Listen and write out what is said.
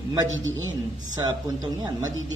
Madidiin sa puntong yan. Madidiin.